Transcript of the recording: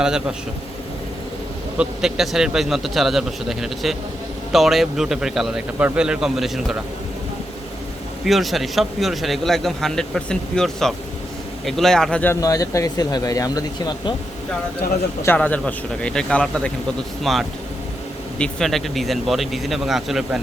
4500। প্রত্যেকটা শাড়ির প্রাইস মাত্র 4500। দেখেন, এটা হচ্ছে টরে ব্লু টাইপের কালার, একটা পার্পেলের কম্বিনেশন করা। পিওর শাড়ি, সব পিওর শাড়ি, এগুলো একদম 100% পিওর সফট। এগুলাই 8000 9000 টাকায় সেল হয় বাইরে, আমরা দিচ্ছি মাত্র 4500 টাকা। এটার কালারটা দেখেন কত স্মার্ট, ডিফারেন্ট একটা design, body design এবং আঁচলের প্যানেল।